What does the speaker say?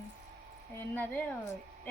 என்னது?